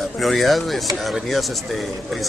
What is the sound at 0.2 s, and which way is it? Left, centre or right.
A man's voice, centre.